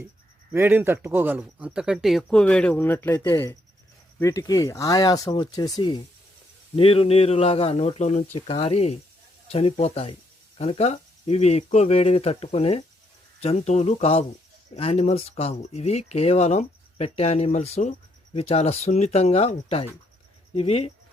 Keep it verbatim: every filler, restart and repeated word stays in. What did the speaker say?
వేడిని తట్టుకోగలవు. అంతకంటే ఎక్కువ వేడి ఉన్నట్లయితే వీటికి ఆయాసం వచ్చేసి నీరు నీరులాగా నోట్లో నుంచి కారి చనిపోతాయి. కనుక ఇవి ఎక్కువ వేడిని తట్టుకునే జంతువులు కావు, యానిమల్స్ కావు. ఇవి కేవలం పెట్ యానిమల్స్. ఇవి చాలా సున్నితంగా ఉంటాయి. ఇవి.